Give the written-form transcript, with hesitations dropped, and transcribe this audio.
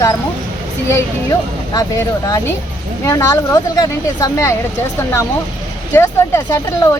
నమస్కారము. సిఐటియు, నా పేరు రాణి. మేము 4 రోజులుగా నుండి సమ్మె ఇక్కడ చేస్తున్నాము. చేస్తుంటే సెంటర్లో.